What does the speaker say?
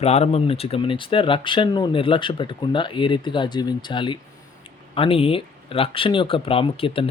ప్రారంభం నుంచి గమనించితే రక్షణను నిర్లక్ష్య పెట్టకుండా ఏ రీతిగా జీవించాలి అని రక్షణ యొక్క ప్రాముఖ్యతను.